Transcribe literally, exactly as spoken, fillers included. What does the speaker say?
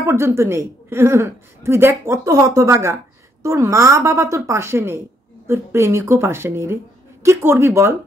পর্যন্ত নেই। তুই দেখ কত হতভাগা, তোর মা বাবা তোর পাশে নেই, তোর প্রেমিকও পাশে নেই রে, কি করবি বল?